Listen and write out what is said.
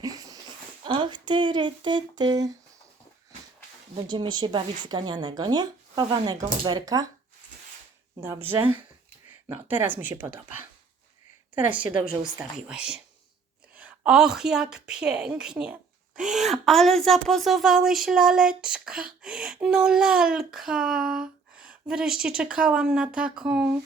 Och, ty, ry, ty, ty. Będziemy się bawić w ganianego, nie? Chowanego w berka. Dobrze. No, teraz mi się podoba. Teraz się dobrze ustawiłeś. Och, jak pięknie. Ale zapozowałeś, laleczka. No lalka. Wreszcie czekałam na taką.